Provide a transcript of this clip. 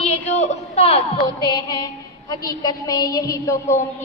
ये जो उस्ताद होते हैं, हकीकत में यही तो कौम।